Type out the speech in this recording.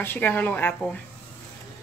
She got her little apple.